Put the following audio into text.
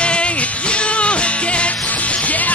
At you again. Yeah.